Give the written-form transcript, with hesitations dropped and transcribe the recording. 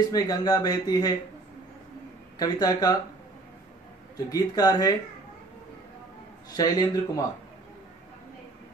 में गंगा बहती है कविता का जो गीतकार है शैलेंद्र कुमार।